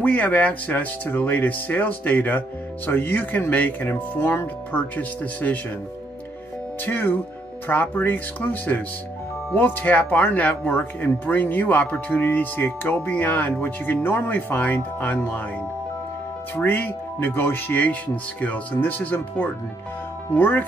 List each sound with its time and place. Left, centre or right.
0.0 s speech: left
6.8 s speech: left
16.5 s speech: left